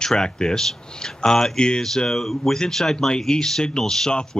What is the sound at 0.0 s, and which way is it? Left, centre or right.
Speech, centre.